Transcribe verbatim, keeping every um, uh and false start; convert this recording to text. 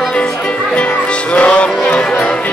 Somewhere.